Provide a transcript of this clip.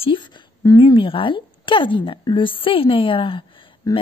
Numéral cardinal. Le C هنايا راه.